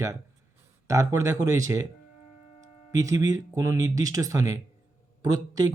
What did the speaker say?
তারপর দেখো রয়েছে পৃথিবীর কোনো নির্দিষ্ট স্থানে প্রত্যেক